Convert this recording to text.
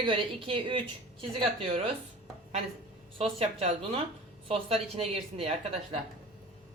Göre 2-3 çizik atıyoruz. Hani sos yapacağız bunu. Soslar içine girsin diye arkadaşlar.